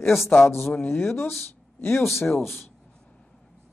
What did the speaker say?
Estados Unidos e os seus